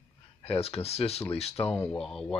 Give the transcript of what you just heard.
has consistently stonewalled